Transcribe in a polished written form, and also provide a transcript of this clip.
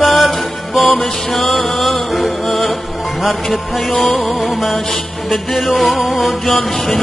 بر بام شب، هر که پیامش به دل و جان.